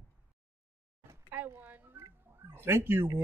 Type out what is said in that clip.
I won. Thank you.